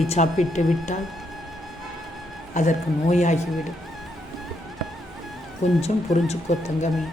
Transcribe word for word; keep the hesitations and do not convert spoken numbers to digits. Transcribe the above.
சாப்பிட்டு விட்டால் அதற்கு நோயாகிவிடும். கொஞ்சம் புரிஞ்சுக்கோ தங்கமே.